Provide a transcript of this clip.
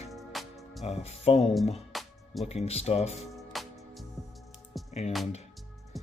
foam looking stuff, and